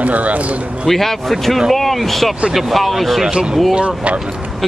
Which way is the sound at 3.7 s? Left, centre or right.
Right.